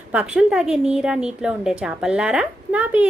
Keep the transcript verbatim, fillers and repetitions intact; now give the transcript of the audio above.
పక్షులు తాగే నీరా, నీటిలో ఉండే చేపల్లారా, నా పేరు.